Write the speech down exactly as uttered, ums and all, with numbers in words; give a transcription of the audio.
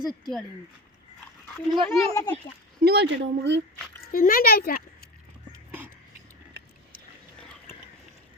Set കളി. ഇനി കളിച്ചോ നമുക്ക്. തിന്നാൻ കഴിച്ച.